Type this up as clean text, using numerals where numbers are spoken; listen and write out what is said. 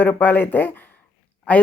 రూపాయలు అయితే.